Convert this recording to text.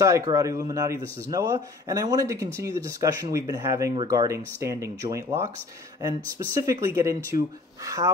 Hi, Karate Illuminati, this is Noah, and I wanted to continue the discussion we've been having regarding standing joint locks, and specifically get into how